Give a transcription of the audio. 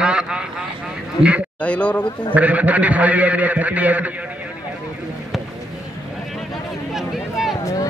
Dai loro gitu. 35 yard या 30 yard.